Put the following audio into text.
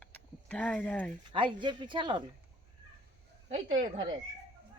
তাই তাই। আই যে পিছালো না, এই তো এ ধারে আছে।